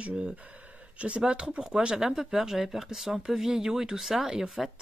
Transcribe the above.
Je sais pas trop pourquoi, j'avais un peu peur, j'avais peur que ce soit un peu vieillot et tout ça, et en fait,